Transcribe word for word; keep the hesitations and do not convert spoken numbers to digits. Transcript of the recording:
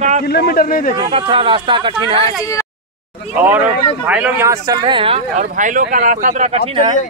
Kilometre नहीं देखे। का थोड़ा रास्ता कठिन है और भाई लोग यहाँ से चल रहे हैं और भाई लोग का रास्ता थोड़ा कठिन है।